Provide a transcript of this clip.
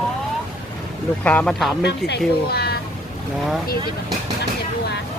ลูกค้ามาถามมีกี่คิว นะ 40ตำใส่บัว